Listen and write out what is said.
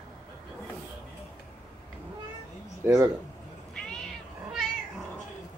There we go.